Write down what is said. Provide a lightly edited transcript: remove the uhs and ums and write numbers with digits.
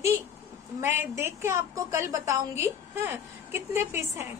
मैं देख के आपको कल बताऊंगी हाँ कितने पीस हैं।